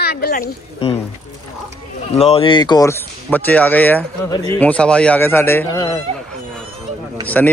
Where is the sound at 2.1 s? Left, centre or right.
Centre.